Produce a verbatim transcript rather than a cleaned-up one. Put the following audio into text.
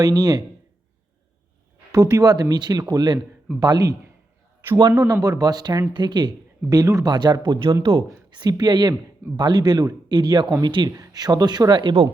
নিয়ে প্রতিবাদ মিছিল করলেন বালি চুয়ান্ন নম্বর বাস স্ট্যান্ড থেকে বেলুর বাজার পর্যন্ত সিপিআইএম বালি বেলুর এরিয়া কমিটির সদস্যরা এবং।